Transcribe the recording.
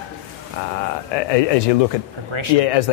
As you look at progression. Yeah, as